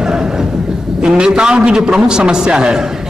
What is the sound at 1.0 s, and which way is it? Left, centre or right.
A man's voice, centre.